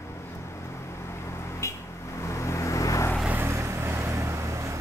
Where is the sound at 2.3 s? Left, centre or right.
Left.